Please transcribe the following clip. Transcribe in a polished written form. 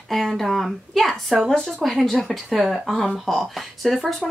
And yeah, so let's just go ahead and jump into the haul. So the first one